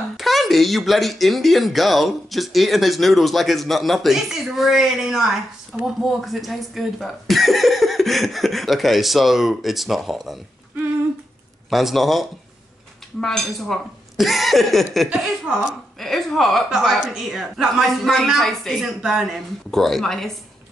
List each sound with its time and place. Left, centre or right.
0.2 s a woman's voice: centre
11.7 s speech: centre
16.6 s a woman's voice: centre
18.8 s speech: centre